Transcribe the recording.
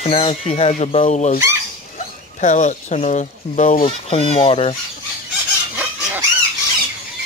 Now she has a bowl of pellets and a bowl of clean water.